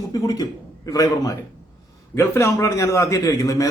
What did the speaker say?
കുപ്പി കുടിക്കും ഡ്രൈവർമാർ. ഗൾഫിലാകുമ്പോഴാണ് ഞാനത് ആദ്യമായിട്ട് കഴിക്കുന്നത്.